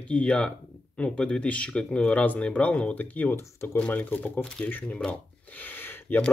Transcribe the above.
Такие я, ну, P2000, ну, разные брал, но вот такие вот в такой маленькой упаковке я еще не брал. Я брал.